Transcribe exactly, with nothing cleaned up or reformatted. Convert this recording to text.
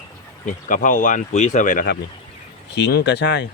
นี่กะเพราหวานปุ๋ยใส่ไว้แล้วครับนี่ ขิงกระชาย